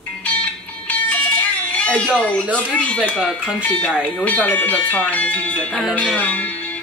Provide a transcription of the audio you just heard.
Hey, yo, Lil Baby's like a country guy. He always got like a guitar in his music. I love it.